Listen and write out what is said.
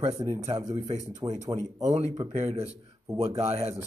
Unprecedented times that we faced in 2020 only prepared us for what God has in